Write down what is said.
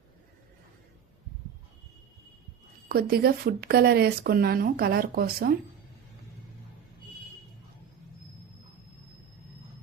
కొద్దిగా food colour వేసుకున్నాను colour కోసం.